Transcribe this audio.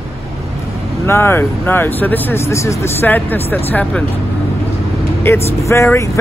No, no. So this is the sadness that's happened. It's very,